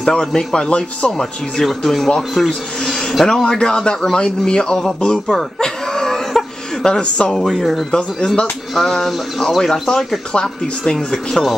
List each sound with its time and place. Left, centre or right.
0.0 s speech: left
0.6 s speech: left
1.1 s speech: centre
3.4 s a man's voice: left
8.7 s speech: centre
10.4 s speech: centre